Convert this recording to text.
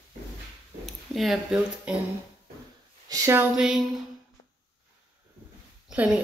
You have built-in shelving, plenty